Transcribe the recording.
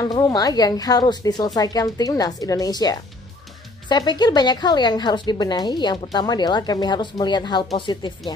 Rumah yang harus diselesaikan Timnas Indonesia. Saya pikir banyak hal yang harus dibenahi. Yang pertama adalah kami harus melihat hal positifnya.